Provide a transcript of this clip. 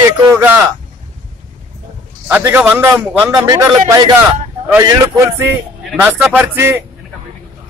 ఎక్కువగా అతిగా 100 మీటర్లకు పైగా ఇళ్లు కూల్చి నష్టపరిచి.